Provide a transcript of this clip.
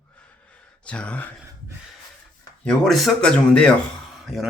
자, 요거를 섞어주면 돼요.